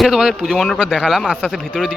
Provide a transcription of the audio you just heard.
তোমাদের পুজো মণ্ডপটা দেখালাম, আস্তে আস্তে ভেতরের দিকে।